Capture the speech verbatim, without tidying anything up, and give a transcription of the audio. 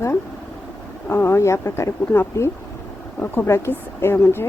या प्रकारे पूर्ण आपली खोबरा किस म्हणजे.